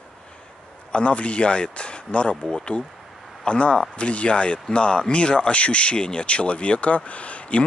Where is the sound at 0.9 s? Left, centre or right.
Left.